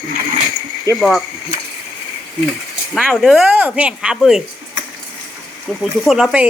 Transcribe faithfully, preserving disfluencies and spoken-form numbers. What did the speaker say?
เก็บบอก นี่มาเอาเด้อแพงขาเบย ทุกผู้ทุกคนเราไป